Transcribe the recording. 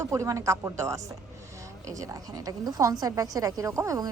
পরিমাণে কাপড় দেওয়া আছে। এই যে দেখেন, এটা কিন্তু front side back side একই রকম এবং।